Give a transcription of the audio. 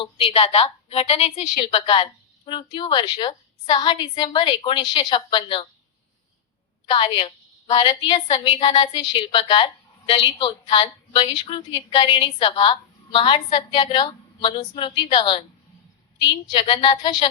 मुक्तिदाता, घटनेचे शिल्पकार. मृत्यू वर्ष 6 डिसेंबर 1956. कार्य: भारतीय संविधानाचे शिल्पकार, दलित उत्थान, बहिष्कृत हितकारिणी सभा, महाड सत्याग्रह, मनुस्मृती दहन. 3. जगन्नाथ.